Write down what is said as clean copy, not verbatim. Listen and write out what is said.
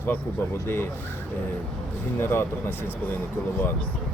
2 куба води, генератор на 7,5 кВт.